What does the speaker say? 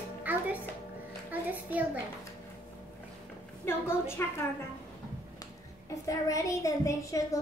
I'll just feel them. No, go check on them. If they're ready, then they should look.